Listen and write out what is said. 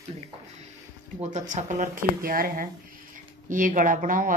देखो बहुत अच्छा कलर खिल के आ रहा है। ये गला बना हुआ।